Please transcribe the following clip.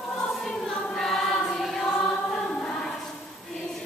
Sing the valley of the night.